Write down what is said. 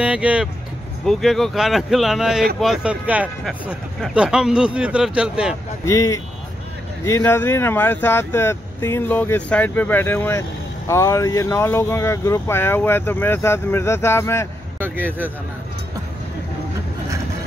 हैं कि भूखे को खाना खिलाना एक बहुत सदका है, तो हम दूसरी तरफ चलते हैं। जी जी नाज़रीन, हमारे साथ 3 लोग इस साइड पे बैठे हुए हैं और ये 9 लोगों का ग्रुप आया हुआ है। तो मेरे साथ मिर्ज़ा साहब हैं। केस है।